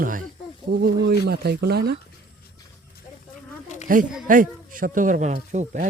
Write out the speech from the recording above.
ওই মাথায় কোন না। এই এই শব্দ করবো না, চুপ।